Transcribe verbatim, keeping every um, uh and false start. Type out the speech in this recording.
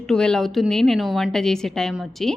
Twelve అవుతుంది నేను వంట చేసే టైం వచ్చి.